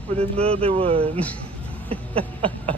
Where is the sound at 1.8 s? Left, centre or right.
Centre.